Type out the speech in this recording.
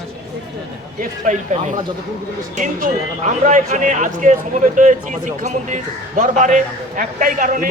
Ex-file panel. কিন্তু আমরা এখানে আজকে সমবেত হয়েছি শিক্ষামন্ত্রীর দরবারে একটাই কারণে।